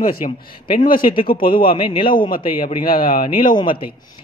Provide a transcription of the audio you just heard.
பெண் வசியத்துக்கு பொதுவாமே நில ஊமத்தை அப்படிங்கிற நீல ஊமத்தை.